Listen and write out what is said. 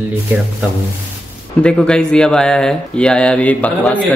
लेके रखता हूँ। देखो गाइस ये अब आया है, ये आया अभी बकवास।